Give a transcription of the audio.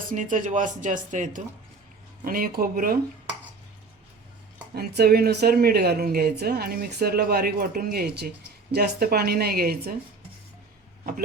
लसणीचा वास जास्त येतो. आणि हे खोबरं आणि चवीनुसार मीठ घालून घ्यायचं आणि मिक्सरला बारीक वाटून घ्यायची. जास्त पाणी नाही घ्यायचं. आपलं.